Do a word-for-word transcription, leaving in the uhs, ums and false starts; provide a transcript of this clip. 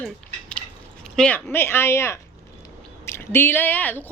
เนี่ยไม่ไออ่ะ ดีเลยอ่ะทุกคน